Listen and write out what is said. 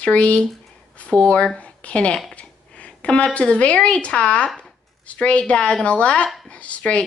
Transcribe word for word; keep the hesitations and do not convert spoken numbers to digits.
three, four, connect. Come up to the very top, straight diagonal up, straight